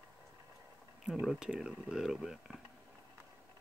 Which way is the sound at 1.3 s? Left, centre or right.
Centre.